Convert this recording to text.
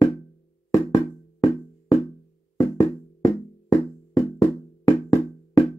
(no speech)